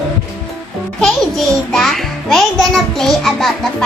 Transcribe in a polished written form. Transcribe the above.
Hey Jada, we're gonna play about the